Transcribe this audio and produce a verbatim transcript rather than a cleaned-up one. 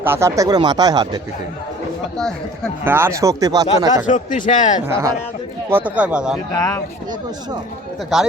কাকারটা করে মাথায় হাত দেখতেছে, আর শক্তি পাচ্ছে না কাকা। শক্তি শেষ। কত কয় বাজার? এটা গাড়ি।